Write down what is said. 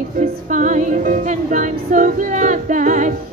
Is fine, and I'm so glad that.